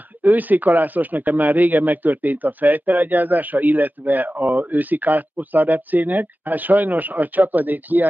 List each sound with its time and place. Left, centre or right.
0.2 s speech: right